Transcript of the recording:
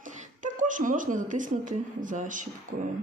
Також можна затиснути защіпкою.